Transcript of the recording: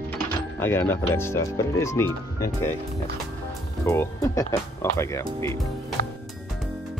I got enough of that stuff, but it is neat. Okay, that's cool. Off I go. Beep.